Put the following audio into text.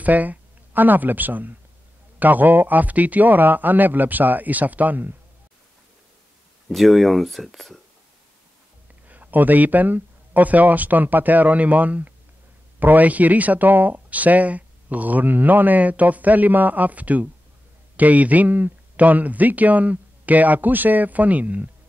Αδελφέ, ανάβλεψον. Καγώ αυτή τη ώρα ανέβλεψα εις αυτόν. 14節。 Ο δε είπεν, ο Θεός των πατέρων ημών προεχειρήσατο σε γνώνε το θέλημα αυτού και ιδίν τον δίκαιον και ακούσε φωνήν.